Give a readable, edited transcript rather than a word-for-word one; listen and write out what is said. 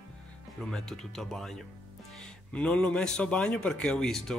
Lo metto tutto a bagno. Non l'ho messo a bagno perché ho visto